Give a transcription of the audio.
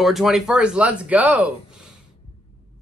October 21st, let's go.